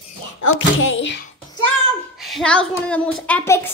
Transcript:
Okay. That was one of the most epic.